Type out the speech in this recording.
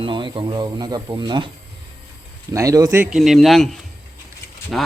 น้อยของเรานะครับผมนะ ไหนดูซิกินอิ่มยัง นะ